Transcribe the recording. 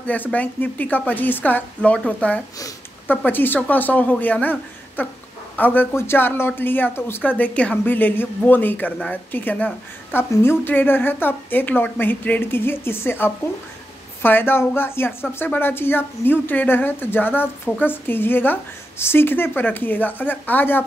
जैसे bank Nifty का 25 का लॉट होता है तो 25 चौका 100 हो गया ना, तो अगर कोई 4 लॉट लिया तो उसका देख के हम भी ले लिए, वो नहीं करना है, ठीक है ना। तो आप न्यू ट्रेडर है तो आप एक लॉट में ही ट्रेड कीजिए, इससे आपको फ़ायदा होगा। या सबसे बड़ा चीज़, आप न्यू ट्रेडर है तो ज़्यादा फोकस कीजिएगा, सीखने पर रखिएगा। अगर आज आप